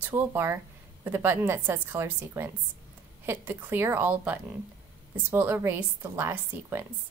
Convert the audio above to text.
Toolbar with a button that says Color Sequence. Hit the Clear All button. This will erase the last sequence.